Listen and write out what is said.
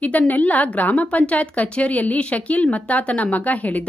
ಇದನ್ನೆಲ್ಲ ಗ್ರಾಮ ಪಂಚಾಯತ್ ಕಚೇರಿಯಲ್ಲಿ ಶಕೀಲ್ ಮತ್ತಾತನ ಮಗ ಹೇಳಿದ್ದ.